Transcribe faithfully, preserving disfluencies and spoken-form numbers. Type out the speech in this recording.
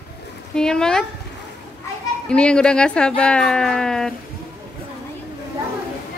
Dingin banget. Ini yang udah nggak sabar.